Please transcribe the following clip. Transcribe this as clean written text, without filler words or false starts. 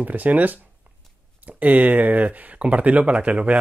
Impresiones. Compartirlo para que lo vea.